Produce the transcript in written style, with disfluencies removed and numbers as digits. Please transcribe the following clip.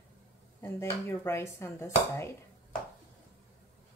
And then your rice on the side.